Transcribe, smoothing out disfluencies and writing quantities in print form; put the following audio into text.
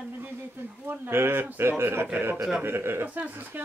Med en liten hållare som ser Okej, och sen? Och sen så ska.